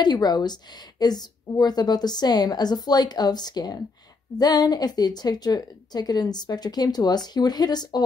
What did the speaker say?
Rose is worth about the same as a flake of skin. Then, if the ticket inspector came to us, he would hit us all.